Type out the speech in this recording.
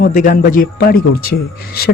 মধ্যে গান বাজিয়ে পার্টি করছে।